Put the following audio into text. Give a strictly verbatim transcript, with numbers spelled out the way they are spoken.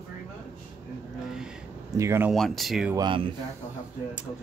Very much. And, um, You're gonna want to um, back, I'll have to tell.